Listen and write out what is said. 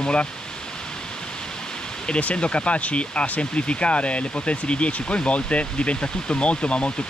Ed essendo capaci a semplificare le potenze di 10 coinvolte, diventa tutto molto ma molto più